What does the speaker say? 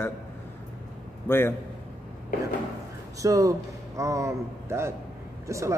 But yeah. Yeah. So, that just a lot.